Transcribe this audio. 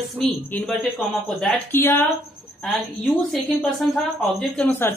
Me inverted comma को that किया, and you second person था, ऑब्जेक्ट के अनुसार।